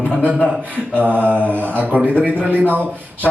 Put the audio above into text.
ನನ್ನನ್ನು ಹಾಕೊಂಡಿದ್ದಾರೆ. ಇದರಲ್ಲಿ ನಾವು.